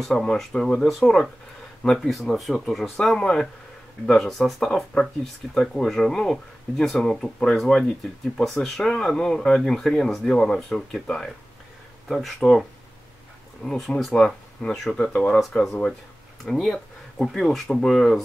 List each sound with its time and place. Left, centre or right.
0.0 s speech: centre
3.0 s speech: centre
4.3 s speech: centre
13.7 s speech: centre